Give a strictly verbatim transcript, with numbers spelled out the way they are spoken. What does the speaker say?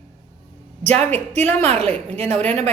ज्या व्यक्तीला मारलंय, म्हणजे नवऱ्यानं.